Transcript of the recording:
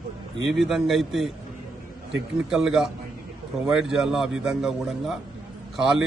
ఏ విధంగా అయితే టెక్నికల్గా ప్రొవైడ్ చేయాలో ఆ విధంగా కూడా.